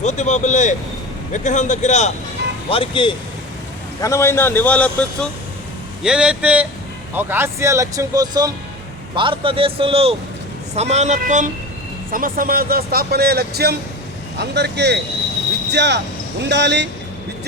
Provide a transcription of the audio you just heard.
జ్యోతిబాపులే విగ్రహం దగ్గర వారికి ఘనమైన నివాళులర్పిస్తూ, ఏదైతే ఒక ఆసియా లక్ష్యం కోసం భారతదేశంలో సమానత్వం, సమసమాజ స్థాపనే లక్ష్యం, అందరికీ విద్య ఉండాలి. విద్య.